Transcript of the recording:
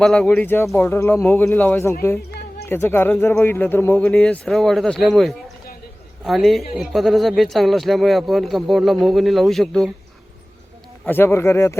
लागवडीच्या बॉर्डरला महोगनी लावायला सांगतोय. त्याचं कारण जर बघितलं तर महोगनी हे सरळ वाढत असल्यामुळे आणि उत्पादनाचा बेस चांगला असल्यामुळे आपण कंपाऊंडला महोगनी लावू शकतो. अशा प्रकारे आता.